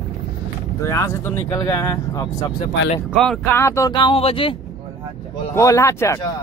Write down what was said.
तो यहाँ से तो निकल गए हैं। अब सबसे पहले कौन कहाँ तो गाँव हो बजी? कोल्हाचक।